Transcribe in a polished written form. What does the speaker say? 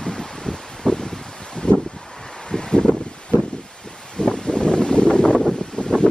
(no speech)